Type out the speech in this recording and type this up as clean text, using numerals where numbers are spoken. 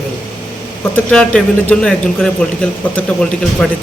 প্রত্যেকটা টেবিলের জন্য একজন করে পলিটিক্যাল, প্রত্যেকটা পলিটিক্যাল পার্টি।